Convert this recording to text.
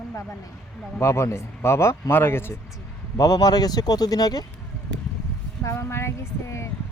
বাবা নেই। বাবা নেই, বাবা মারা গেছে। জি। বাবা মারা গেছে কতদিন আগে? বাবা মারা গেছে।